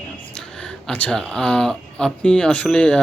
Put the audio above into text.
আচ্ছা, আপনি আসলে।